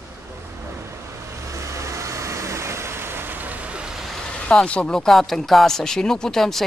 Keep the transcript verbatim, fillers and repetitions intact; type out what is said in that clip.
S-a blocat în casă și nu putem să